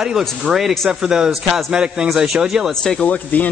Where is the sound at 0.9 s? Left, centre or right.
Centre.